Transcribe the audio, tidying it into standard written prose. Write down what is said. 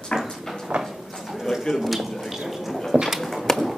I could have moved that.